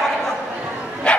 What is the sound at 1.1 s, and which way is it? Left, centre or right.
Dog, centre.